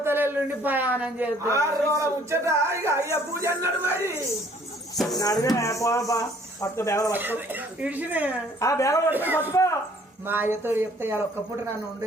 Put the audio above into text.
ఎల్లుండి ప్రయాణం చేద్దాం. 6 రోజుల ముచ్చట ఇక అయ్య పూజ అన్నాడు మరి. నడివే పోబా, పట్టుకో బ్యాగులో పట్టుకో. ఇడిచిన. ఆ బ్యాగులో పట్టుకో, పట్టుకో. మా అయ్యతో చెప్తే ఇవాళ ఒక్క పూట నన్ను ఉండు.